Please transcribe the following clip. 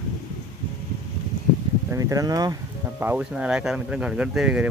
तर मित्रांनो, पाऊस नाही आला कारण मित्रांनो गडगडते वगैरे.